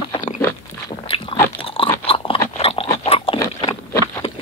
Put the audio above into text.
(no speech)